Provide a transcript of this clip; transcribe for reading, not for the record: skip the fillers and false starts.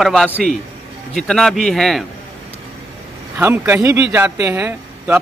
प्रवासी जितना भी हैं, हम कहीं भी जाते हैं तो।